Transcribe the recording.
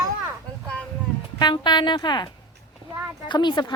ทางตันนะคะ เขามีสะพาน